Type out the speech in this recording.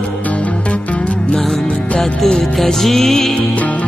마음은 따뜻하지.